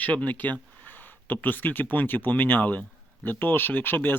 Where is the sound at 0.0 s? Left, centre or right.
Centre.